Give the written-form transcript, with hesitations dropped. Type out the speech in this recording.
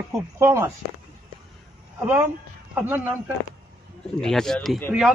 খুব কম আছে। এবং আপনার নামটা? রিয়াজউদ্দিন।